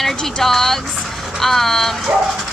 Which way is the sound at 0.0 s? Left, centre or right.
Centre.